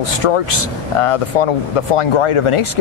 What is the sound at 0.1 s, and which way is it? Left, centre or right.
Speech, left.